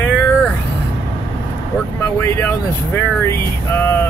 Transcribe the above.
There, working my way down this very